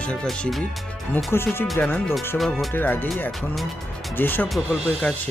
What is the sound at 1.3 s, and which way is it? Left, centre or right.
Speech, left.